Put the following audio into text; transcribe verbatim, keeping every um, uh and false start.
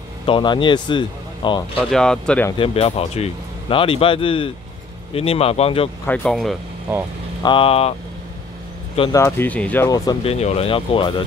斗南夜市哦，大家这两天不要跑去。然后礼拜日云林马光就开工了哦啊，跟大家提醒一下，如果身边有人要过来的。